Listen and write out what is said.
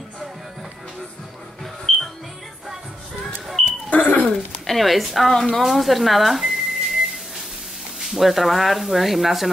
Anyways, no vamos a hacer nada. Voy a trabajar, voy al gimnasio.